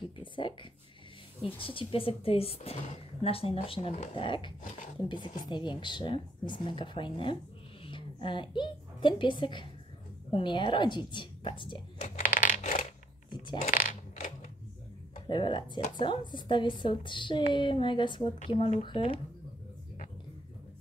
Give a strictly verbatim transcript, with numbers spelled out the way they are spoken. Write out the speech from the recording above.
Piesek. I trzeci piesek to jest nasz najnowszy nabytek. Ten piesek jest największy, jest mega fajny. I ten piesek umie rodzić. Patrzcie. Widzicie? Rewelacja, co? W zestawie są trzy mega słodkie maluchy.